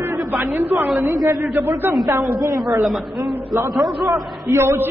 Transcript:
这把您撞了，您看这不是更耽误功夫了吗？嗯，老头说有。